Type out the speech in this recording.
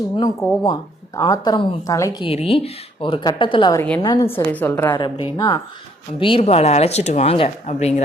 இன்னும் கோபம் ஆத்திரமும் தலைக்கேறி ஒரு கட்டத்தில் அவர் என்னன்னு சொல்லி சொல்கிறாரு அப்படின்னா, பீர்பாலை அழைச்சிட்டு வாங்க அப்படிங்கிற.